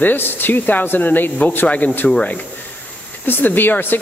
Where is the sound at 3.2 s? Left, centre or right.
Left.